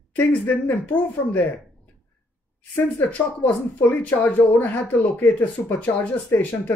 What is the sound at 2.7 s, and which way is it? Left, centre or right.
Speech, left.